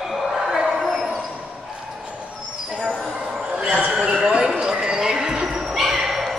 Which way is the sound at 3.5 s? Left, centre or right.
Right.